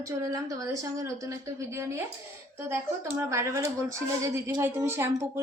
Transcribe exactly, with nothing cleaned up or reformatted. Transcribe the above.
চলে এলাম তোমাদের সঙ্গে নতুন একটা ভিডিও নিয়ে। তো দেখো, তোমরা বারে বারে বলছিলে যে দিদিভাই তুমি শ্যামপুকুর।